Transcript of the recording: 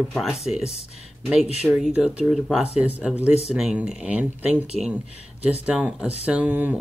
Process. Make sure you go through the process of listening and thinking. Just don't assume.